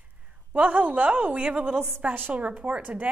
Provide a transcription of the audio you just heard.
Well, hello. We have a little special report today.